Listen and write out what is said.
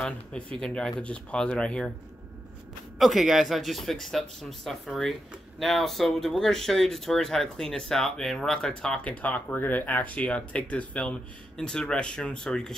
If you can, I could just pause it right here. Okay, guys, I just fixed up some stuff for you. Now, so we're going to show you tutorials how to clean this out, and we're not going to talk and talk. We're going to actually take this film into the restroom so you can.